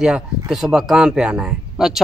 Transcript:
दिया कि सुबह काम पे आना है। अच्छा।